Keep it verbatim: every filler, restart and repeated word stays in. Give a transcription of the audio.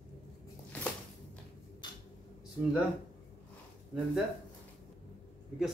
بسم الله، نبدأ بقص.